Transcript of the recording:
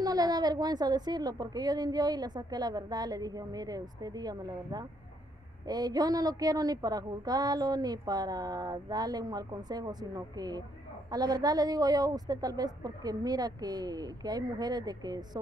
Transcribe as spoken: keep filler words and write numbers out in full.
No le da vergüenza decirlo, porque yo de indio y le saqué la verdad, le dije, oh, mire, usted dígame la verdad. Eh, yo no lo quiero ni para juzgarlo, ni para darle un mal consejo, sino que a la verdad le digo yo, usted tal vez porque mira que, que hay mujeres de que son